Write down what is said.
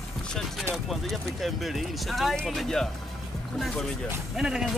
Shati ya kwanza hii hapa ikae mbele, hii ni shati ya pamejaa. Pamejaa. Yaani nataka.